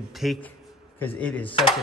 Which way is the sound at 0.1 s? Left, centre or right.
Centre.